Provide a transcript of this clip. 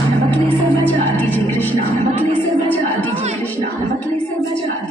Baklesar Bazaar DJ Krishna, Baklesar Bazaar DJ Krishna, Baklesar Bazaar.